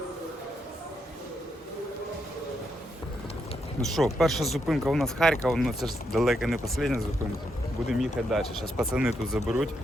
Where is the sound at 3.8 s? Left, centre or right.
Centre.